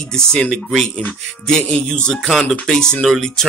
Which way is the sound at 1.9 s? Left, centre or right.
Centre.